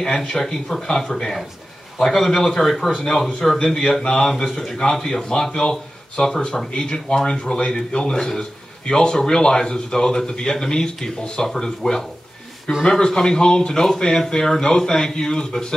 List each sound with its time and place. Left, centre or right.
0.2 s a man's voice: centre
5.3 s a man's voice: left
12.7 s a man's voice: centre